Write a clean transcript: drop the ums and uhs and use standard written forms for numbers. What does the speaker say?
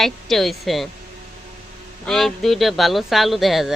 চারটে হইছে, এই দুইটা ভালো চালু দেখা যায়।